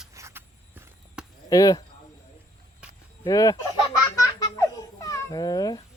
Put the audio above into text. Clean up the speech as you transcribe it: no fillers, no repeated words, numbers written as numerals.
เออ เออ เออ